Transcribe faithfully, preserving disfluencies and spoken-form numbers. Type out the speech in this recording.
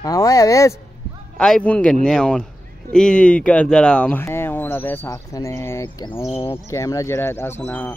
हाँ भाई अवेश आईफोन करने हून ई कर जरा मैं हून अवेश आखने कि नो कैमरा जरा असना।